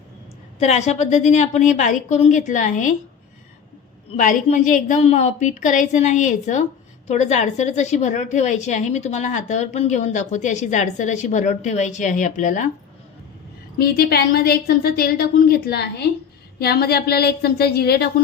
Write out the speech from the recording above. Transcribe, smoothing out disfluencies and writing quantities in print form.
तर अशा पद्धतीने आपण हे बारीक करून घेतलं आहे. बारीक म्हणजे एकदम पीठ करायचं नाही याचं, थोडं जाडसरच अशी भरड ठेवायची आहे. मी तुम्हाला हातावर पण घेऊन दाखवते, अशी जाडसर अशी भरड ठेवायची आहे आपल्याला. मी इथे पॅनमध्ये 1 चमचा तेल टाकून घेतलं आहे. यामध्ये आपल्याला 1 चमचा जिरे टाकून.